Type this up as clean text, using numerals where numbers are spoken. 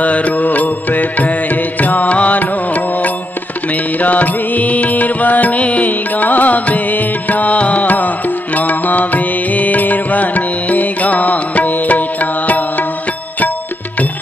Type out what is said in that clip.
स्वरूप पहचानो, मेरा वीर बनेगा बेटा, महावीर बनेगा बेटा।